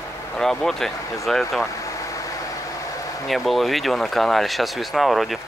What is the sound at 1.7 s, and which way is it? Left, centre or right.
Vehicle, left.